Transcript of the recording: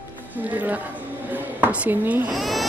Gila. Di sini.